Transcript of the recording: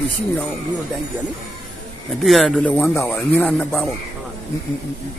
ရှိနေတော့ပြီးတော့တိုင်းပြလေတွေ့ရတဲ့အတွက်လည်းဝမ်းသာပါတယ်မင်္ဂလာနှစ်ပါးပေါ့။